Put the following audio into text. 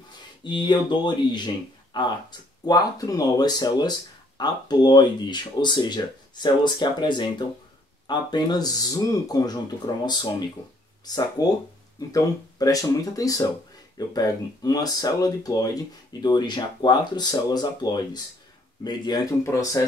E eu dou origem a quatro novas células haploides, ou seja, células que apresentam apenas um conjunto cromossômico. Sacou? Então, presta muita atenção. Eu pego uma célula diploide e dou origem a quatro células haploides, mediante um processo.